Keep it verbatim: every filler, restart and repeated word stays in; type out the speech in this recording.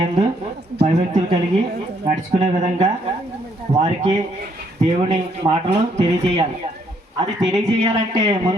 యందు భయభక్తులు కలిగి నడుచుకునే విధంగా వారికి దేవుని మాటలు తెలియజేయాలి. అది తెలియజేయాలంటే ముందు.